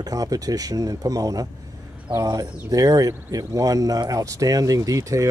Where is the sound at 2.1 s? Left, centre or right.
Right.